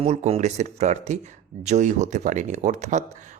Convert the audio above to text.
কংগ্রেসের প্রার্থী জয়ী হতে পারেনি। অর্থাৎ